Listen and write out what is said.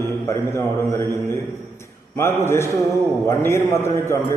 పరిమితం అవడం జరిగింది. మాకు జస్ట్ 1 ఇయర్ మాత్రమే కంప్లీట్.